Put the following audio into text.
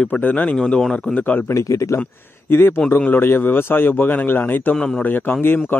தேவைப்பட்டதுன்னா நீங்கள் வந்து ஓனருக்கு வந்து கால் பண்ணி கேட்டுக்கலாம். இதே போன்று உங்களுடைய விவசாய உபகரணங்கள் அனைத்தும் நம்மளுடைய காங்கேயம்.